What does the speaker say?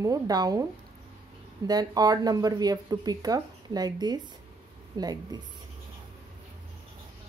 Move down, then odd number we have to pick up like this, like this.